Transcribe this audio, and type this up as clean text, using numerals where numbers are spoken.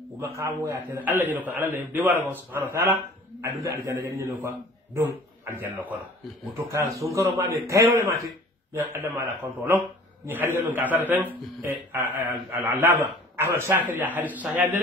Wo makaamoo ye a tere Ala la ɲinoo kaŋ, Ala la deebaaroo kaŋ subhanahu wa taala, a dunta arijanna janniŋ ɲinoo ka duŋ arijanna kono. Woto ka sunkaroo maabee kayiroo le mu a ti, meŋ Ala maa la kontoo loŋ. Ɲiŋ hadiisoo meŋ ka a tara teŋ, Al-Allama Ahmad Shakir ye hadiisoo sahiyandi.